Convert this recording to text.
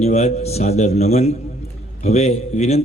ધન્યવાદ, સાદર નમન. હવે વિનંતી.